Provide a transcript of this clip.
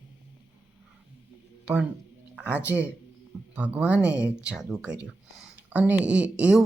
પણ આજે ભગવાને એક જાદુ કર્યું અને એ એવું.